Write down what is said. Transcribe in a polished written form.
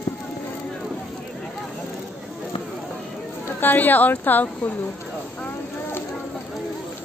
Sakarya Ortaokulu.